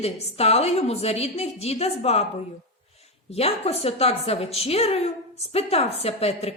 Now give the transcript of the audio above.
Стали йому за рідних діда з бабою. Якось отак за вечерею спитався Петрик.